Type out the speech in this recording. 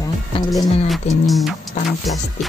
Tanggalin na natin yung parang plastic.